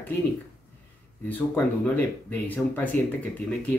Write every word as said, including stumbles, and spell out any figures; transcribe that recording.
Clínica. Eso cuando uno le, le dice a un paciente que tiene que ir